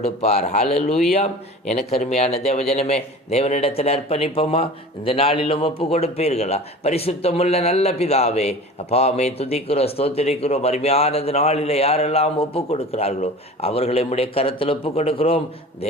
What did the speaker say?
கொடுப்பார். ஹல்லேலூயா. எனக்கு அருமையான தேவஜனமே, தேவனிடத்தில் அர்ப்பணிப்போமா? இந்த நாளிலும் ஒப்பு கொடுப்பீர்களா? பரிசுத்தமுள்ள நல்ல பிதாவே, அப்பாமே துதிக்கிறோம், ஸ்தோத்திரிக்கிறோம். அருமையான நாளில் யாரெல்லாம் ஒப்பு கொடுக்கிறார்களோ அவர்களை உம்முடைய கரத்தில் ஒப்பு கொடுக்கிறோம்.